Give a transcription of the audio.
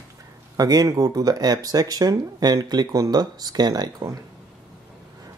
Again go to the app section and click on the scan icon.